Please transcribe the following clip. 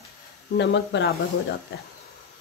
नमक बराबर हो जाता है।